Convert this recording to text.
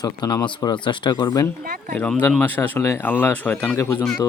ওয়াক্ত নামাজ পড়ার চেষ্টা করবেন। এই রমজান মাসে আসলে আল্লাহ শয়তানকে পর্যন্ত।